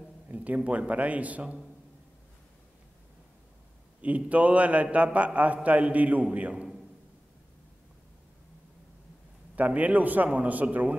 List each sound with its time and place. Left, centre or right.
0.3 s a man's voice: right
4.0 s a man's voice: right
9.6 s a man's voice: right